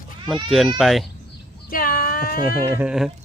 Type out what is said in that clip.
มันเกินไป จ้า